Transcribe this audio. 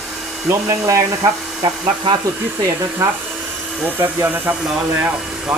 ลมแรงๆนะครับ กับราคาสุดพิเศษนะครับ โอ้แป๊บเดียวนะครับ ร้อนแล้วร้อน